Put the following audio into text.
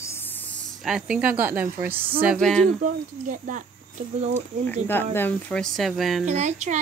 I think I got them for 7. How did you going to get that to glow in the dark? I got them for 7. Can I try?